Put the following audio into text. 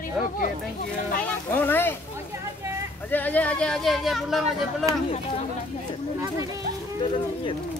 Oke, thank you. Mau naik? Aja, aja, aja, aja, aja pulang, aja pulang.